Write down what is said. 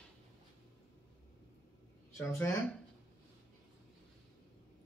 See what I'm saying?